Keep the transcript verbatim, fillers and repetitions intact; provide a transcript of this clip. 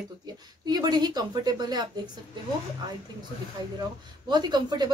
होती है। तो ये बड़ी ही कंफर्टेबल है, आप देख सकते हो, I think so दिखाई दे रहा हो, बहुत ही कंफर्टेबल।